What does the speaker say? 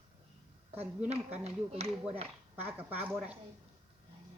คันอยู่นำกันน่ะอยู่ก็อยู่บ่ได้ปาก็ปาบ่ได้